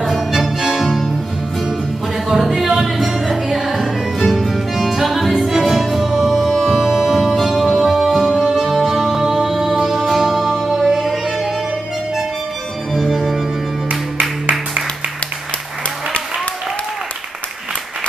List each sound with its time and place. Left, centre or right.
0.0 s music: centre
0.6 s music: centre
2.2 s music: centre
3.7 s music: centre
4.7 s music: centre
7.4 s music: centre
8.8 s music: centre
10.7 s music: centre